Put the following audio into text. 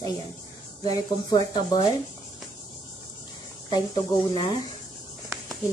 Ayan. Very comfortable. Time to go na.